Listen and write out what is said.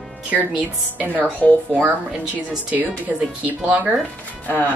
Cured meats in their whole form and cheeses too, because they keep longer.